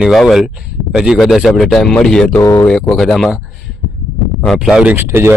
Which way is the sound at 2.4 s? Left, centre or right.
Left.